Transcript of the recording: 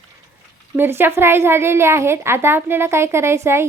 मिरच्या फ्राय झालेल्या आहेत. आता आपल्याला काय करायचं आहे?